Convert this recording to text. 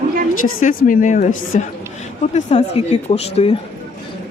Часи змінилися. От не знаю, скільки коштує.